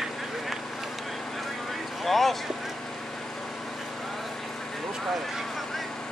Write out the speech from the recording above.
Chance. Los, beide.